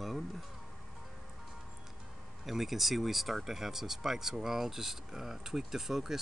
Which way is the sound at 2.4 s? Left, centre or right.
Centre.